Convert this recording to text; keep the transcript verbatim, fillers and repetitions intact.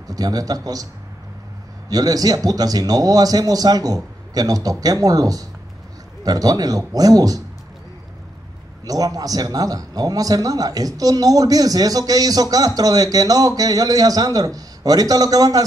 Discutiendo estas cosas. Yo le decía, puta, si no hacemos algo que nos toquemos los, perdone, los huevos, no vamos a hacer nada, no vamos a hacer nada. Esto no olvídense, eso que hizo Castro de que no, que yo le dije a Sandro, ahorita lo que van a